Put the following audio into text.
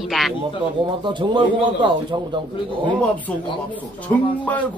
고맙다, 고맙다, 정말 고맙다, 우리 장구 장구. 고맙소, 고맙소. 정말.